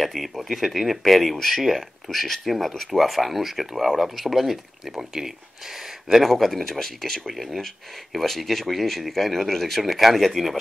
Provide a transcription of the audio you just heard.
Γιατί υποτίθεται είναι περιουσία του συστήματος του αφανούς και του αόρατου στον πλανήτη. Λοιπόν, κύριοι, δεν έχω κάτι με τις βασιλικές οικογένειες. Οι βασιλικές οικογένειες, ειδικά οι νεότερες, δεν ξέρουν καν γιατί είναι.